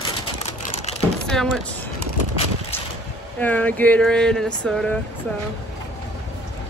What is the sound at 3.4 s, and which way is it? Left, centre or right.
Speech, centre.